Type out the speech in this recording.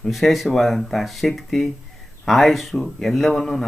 ವಿಶೇಷವಾದಂಥ ಶಕ್ತಿ, ಆಯುಸ್ಸು ಎಲ್ಲವನ್ನೂ.